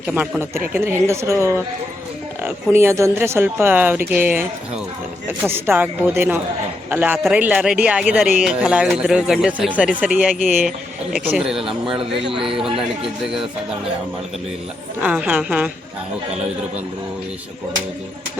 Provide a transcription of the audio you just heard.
ಮಾಡ್ಕೊಂಡು ಹೋಗ್ತಾರೆ. ಯಾಕೆಂದರೆ ಹೆಂಗಸರು ಕುಣಿಯೋದು ಅಂದರೆ ಸ್ವಲ್ಪ ಅವರಿಗೆ ಕಷ್ಟ ಆಗ್ಬೋದೇನೋ ಅಲ್ಲ. ಆ ಥರ ಇಲ್ಲ, ರೆಡಿ ಆಗಿದ್ದಾರೆ ಈಗ ಕಲಾವಿದರು. ಗಂಡಸ್ರಿಗೆ ಸರಿ ಸರಿಯಾಗಿ ಯಕ್ಷ ತೊಂದರೆ ಇಲ್ಲ. ನಮ್ಮ ಮೇಳದಲ್ಲಿ ಹೊಂದಾಣಿಕೆ ಇದ್ದಾಗ ಸಾಧಾರಣ ಯಾವ ಮೇಳದಲ್ಲೂ ಇಲ್ಲ. ಹಾಂ ಹಾಂ ಹಾಂ ಯಾವ ಕಲಾವಿದರು ಬಂದರು ವೇಷ ಕೊಡುವುದು.